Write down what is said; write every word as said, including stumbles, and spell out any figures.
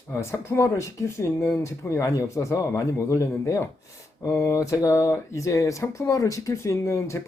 어, 상품화를 시킬 수 있는 제품이 많이 없어서 많이 못 올렸는데요. 어, 제가 이제 상품화를 시킬 수 있는 제품